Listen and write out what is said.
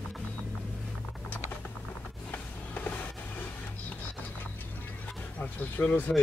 अच्छा चलो सही।